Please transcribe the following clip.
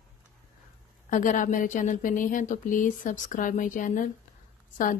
अगर आप मेरे चैनल पर नए हैं तो please subscribe my channel. साथ।